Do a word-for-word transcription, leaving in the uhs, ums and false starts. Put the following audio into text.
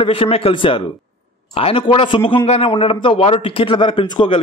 విషయమే కలిశారు. ఆయన కూడా సుముఖంగానే ఉండడంతో వారు టిక్కెట్ల ధర పెంచుకోగలిగారు.